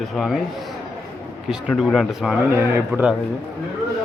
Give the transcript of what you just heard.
స్వామి కృష్ణుడి గుడి అంట స్వామి. నేను ఎప్పుడు రాలేదు.